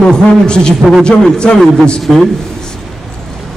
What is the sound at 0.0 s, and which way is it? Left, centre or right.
Speech, centre.